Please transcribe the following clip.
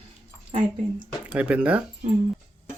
అయిపోయింది. అయిపోయిందా?